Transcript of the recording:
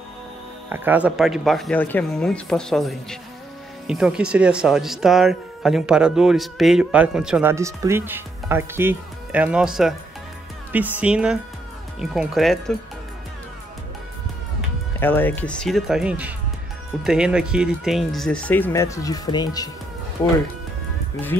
A casa, a parte de baixo dela aqui é muito espaçosa, gente. Então aqui seria a sala de estar, ali um parador, espelho, ar-condicionado split. Aqui é a nossa piscina em concreto. Ela é aquecida, tá, gente? O terreno aqui ele tem 16 metros de frente por